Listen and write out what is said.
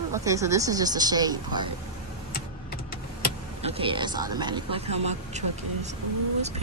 Okay, so this is just the shade part. Okay, yeah, it's automatic, like how my truck is. Ooh, it's